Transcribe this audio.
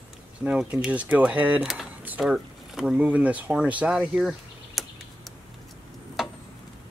So now we can just go ahead and start removing this harness out of here.